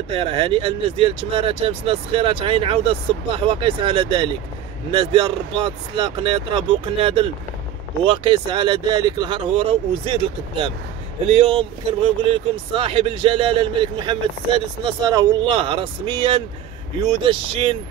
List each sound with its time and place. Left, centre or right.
0.1 s speech: right